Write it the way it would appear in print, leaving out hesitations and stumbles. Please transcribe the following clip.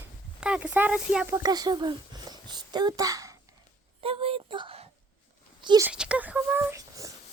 Так, зараз я покажу вам. Ось тут не видно. Кішечка сховалась.